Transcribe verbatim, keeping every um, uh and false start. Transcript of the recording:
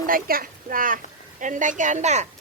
വെണ്ടയ്ക്ക, ദാ വെണ്ടയ്ക്ക കണ്ടാ.